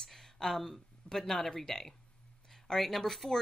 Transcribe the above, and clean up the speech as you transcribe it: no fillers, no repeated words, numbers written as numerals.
but not every day. All right, number 4